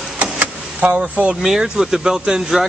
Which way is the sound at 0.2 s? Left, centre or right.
Right.